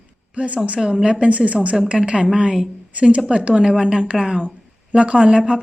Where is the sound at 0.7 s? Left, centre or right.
Right.